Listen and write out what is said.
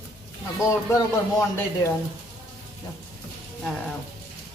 બહુ બરોબર મોણ દઈ દેવાનું. હા.